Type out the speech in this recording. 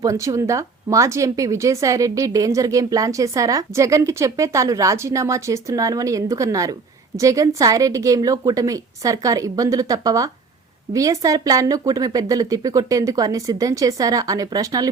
పొంచి ఉందా? మాజీ MP Vijayasai Reddy danger game plan చేశారా? జగన్ కి చెప్పే తాను రాజీనామా చేస్తున్నాను అని ఎందుకన్నారు? జగన్ సాయిరెడ్డి గేమ్లో కూటమి సర్కార్ ఇబ్బందులు తప్పవా? వీఎస్ఆర్ ప్లాన్ను కూటమి పెద్దలు తిప్పికొట్టేందుకు అన్ని సిద్ధం చేశారా అనే ప్రశ్నలు.